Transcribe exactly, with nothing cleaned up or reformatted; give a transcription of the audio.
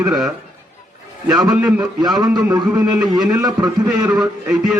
ಯಾವಲ್ಲಿ ಮ- ಯಾವೊಂದು ಮಗುವಿನಲ್ಲಿ ಏನೆಲ್ಲ ಪ್ರತಿಭೆ ಇರುವ ಇದೆಯಾ.